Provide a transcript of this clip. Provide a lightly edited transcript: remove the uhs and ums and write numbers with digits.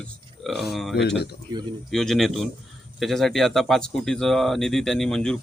योजनेतून. त्याच्यासाठी आता 5 कोटीचा निधी त्यांनी मंजूर.